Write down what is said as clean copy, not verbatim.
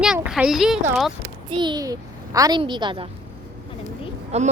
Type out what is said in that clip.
그냥 갈 리가 없지. R&B 가자. R&B? 엄마.